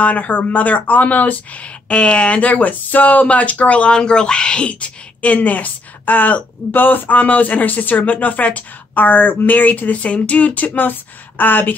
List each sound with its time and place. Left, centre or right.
0.0 s speech: left
3.9 s speech: left
10.0 s speech: left